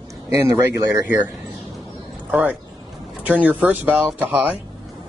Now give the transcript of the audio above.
in the regulator here. All right, turn your first valve to high.